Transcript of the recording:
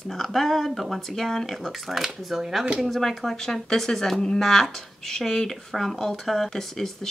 Not bad, but once again, it looks like a zillion other things in my collection. This is a matte shade from Ulta. This is the